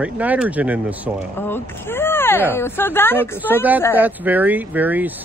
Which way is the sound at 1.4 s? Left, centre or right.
Centre.